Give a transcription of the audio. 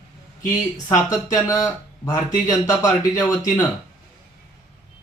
की सातत्यानं भारतीय जनता पार्टीच्या वतीनं.